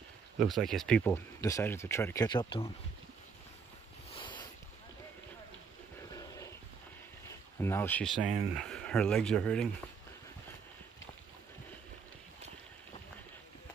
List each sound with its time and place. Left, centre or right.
0.4 s speech: centre
4.1 s a sound: centre
6.1 s dog: centre
7.5 s speech: centre